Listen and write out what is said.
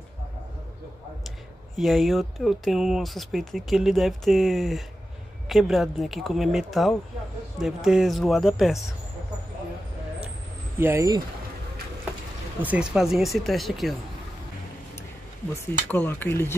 E aí eu tenho uma suspeita de que ele deve ter quebrado, né? Que como é metal, deve ter zoado a peça. E aí vocês fazem esse teste aqui, ó. Vocês colocam ele de